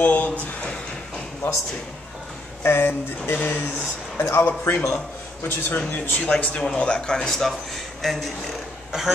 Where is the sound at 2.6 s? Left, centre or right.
Left.